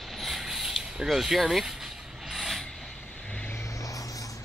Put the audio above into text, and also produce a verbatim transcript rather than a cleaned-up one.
There goes Jeremy.